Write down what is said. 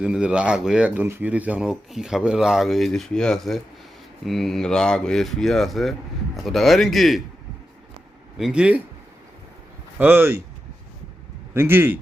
জন্য যে রাগ হয়ে একজন শুয়ে রয়েছে, এখন ও কী খাবে, রাগ হয়ে যে শুয়ে আছে, রাগ হয়ে শুয়ে আছে। এত টাকা। রিঙ্কি, রিঙ্কি, ওই রিঙ্কি।